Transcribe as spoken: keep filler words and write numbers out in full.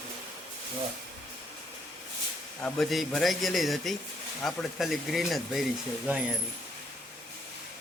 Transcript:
જો, આ બધી ભરાઈ ગયેલી જ હતી, આપણે ખાલી ગ્રીન જ ભરી છે. જો અહીંયાથી.